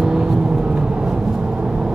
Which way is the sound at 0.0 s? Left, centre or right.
Centre.